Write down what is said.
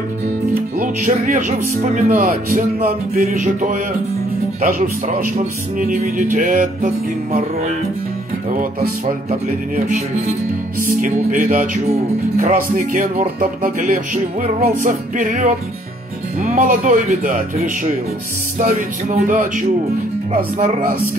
Лучше реже вспоминать нам пережитое, даже в страшном сне не видеть этот геморрой. Вот асфальт обледеневший скинул передачу, красный Кенворт обнаглевший вырвался вперед. Молодой, видать, решил ставить на удачу, раз на раз.